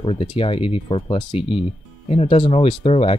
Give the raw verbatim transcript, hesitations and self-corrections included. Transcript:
or the T I eighty-four Plus C E, and it doesn't always throw